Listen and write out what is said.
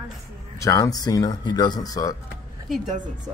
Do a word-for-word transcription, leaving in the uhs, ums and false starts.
John Cena. He doesn't suck. He doesn't suck.